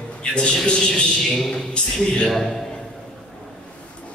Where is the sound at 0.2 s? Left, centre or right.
Left.